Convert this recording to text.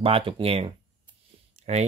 30.000. Hay.